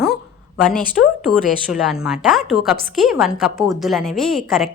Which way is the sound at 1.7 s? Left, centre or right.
Centre.